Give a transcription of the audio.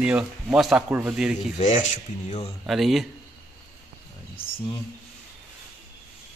Pneu. Mostra a curva dele aqui. Veste o pneu. Olha aí. Aí sim.